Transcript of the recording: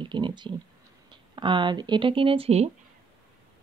কিনেছি। আর এটা কিনেছি।